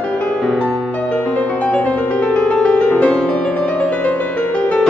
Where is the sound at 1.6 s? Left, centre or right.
Left.